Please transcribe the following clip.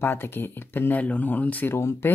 Che il pennello non si rompe.